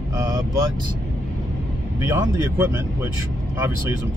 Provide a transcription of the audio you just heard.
But beyond the equipment, which obviously is important,